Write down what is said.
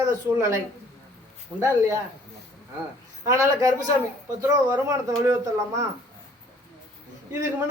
சூழ்நிலை உண்டா இல்லையா? அதனால கருப்புசாமி 10 ரூபா வருமானத்தை வலியுறுத்தலாமா? இதுக்கு முன்ன.